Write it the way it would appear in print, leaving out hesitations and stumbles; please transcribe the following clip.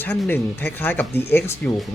ชัน1 คล้ายๆกับ DX อยู่